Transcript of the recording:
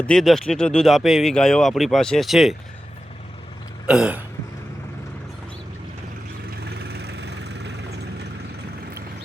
બધી 10 લીટર દૂધ આપે એવી ગાયો આપણી પાસે છે.